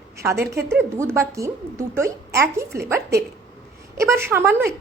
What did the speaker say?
স্বাদের ক্ষেত্রে দুধ বা ক্রিম দুটোই একই ফ্লেভার দেবে। এবার সামান্য একটু।